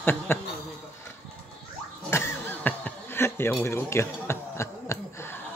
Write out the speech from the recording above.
영훈이 웃겨.